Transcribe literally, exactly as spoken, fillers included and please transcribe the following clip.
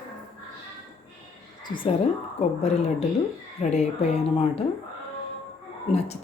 చూసారా, కొబ్బరి లడ్డూలు రెడీ అయిపోయాయి అన్నమాట. నచ్చితే.